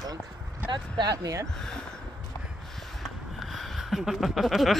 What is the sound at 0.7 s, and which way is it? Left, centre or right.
Speech, right.